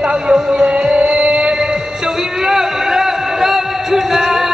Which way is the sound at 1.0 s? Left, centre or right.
Right.